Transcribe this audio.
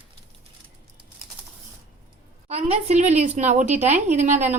பாருங்க, silver leaves நான் ஒட்டிட்டேன். இது மேலே என்ன